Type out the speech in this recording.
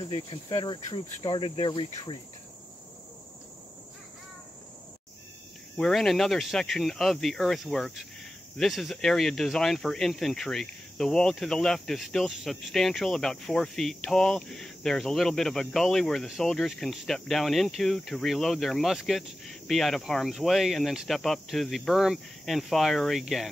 The Confederate troops started their retreat. We're in another section of the earthworks. This is an area designed for infantry. The wall to the left is still substantial, about 4 feet tall. There's a little bit of a gully where the soldiers can step down into to reload their muskets, be out of harm's way, and then step up to the berm and fire again.